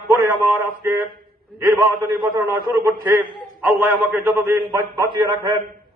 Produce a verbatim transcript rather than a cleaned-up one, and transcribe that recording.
করে আমার আজকে নির্বাচনী প্রচারণা শুরু করছি। আল্লাহ আমাকে যতদিন বাঁচিয়ে রাখেন।